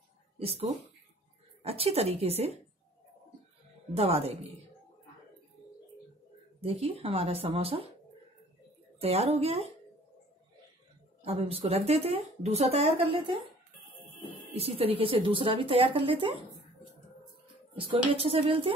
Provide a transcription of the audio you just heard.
इसको अच्छी तरीके से दबा देंगे। देखिए हमारा समोसा तैयार हो गया है। अब हम इसको रख देते हैं, दूसरा तैयार कर लेते हैं। इसी तरीके से दूसरा भी तैयार कर लेते हैं। इसको भी अच्छे से बेलते हैं।